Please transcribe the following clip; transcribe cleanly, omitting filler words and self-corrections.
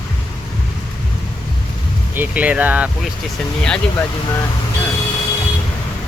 એકલેરા police સ્ટેશનની આજુબાજુમાં. હા.